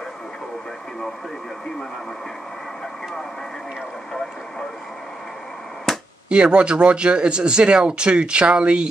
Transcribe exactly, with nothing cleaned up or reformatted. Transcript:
Yeah, roger, roger. It's Z L two Charlie.